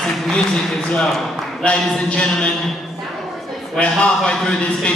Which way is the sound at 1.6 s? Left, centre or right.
Centre.